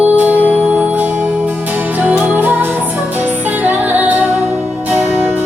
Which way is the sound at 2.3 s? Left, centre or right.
Right.